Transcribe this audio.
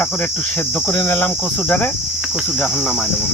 করে একটু সেদ্ধ করে নিলাম কচুটারে, কচুটা এখন নামাই নেবো।